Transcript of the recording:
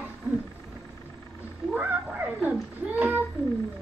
Why we're in the bathroom?